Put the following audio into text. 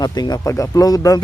Ating pag-upload ng